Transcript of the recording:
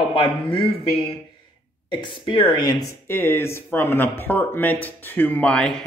My moving experience is from an apartment to my